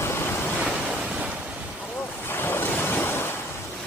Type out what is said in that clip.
(no speech)